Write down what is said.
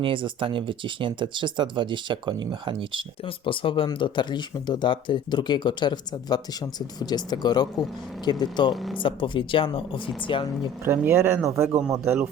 Niej zostanie wyciśnięte 320 koni mechanicznych. Tym sposobem dotarliśmy do daty 2 czerwca 2020 roku, kiedy to zapowiedziano oficjalnie premierę nowego modelu.